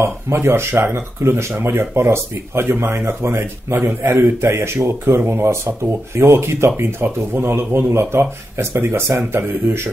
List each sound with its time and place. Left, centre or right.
0.0 s speech: right